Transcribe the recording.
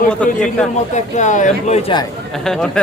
মতো কি একটা মতো একটা এমপ্লয়ি চায়।